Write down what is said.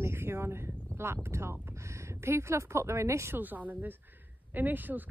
If you're on a laptop. People have put their initials on, and there's initials.